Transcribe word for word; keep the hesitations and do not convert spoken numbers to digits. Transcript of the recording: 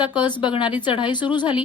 कस बघणारी चढाई सुरू झाली.